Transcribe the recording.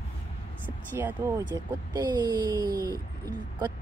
습지아도 이제 꽃대일 것.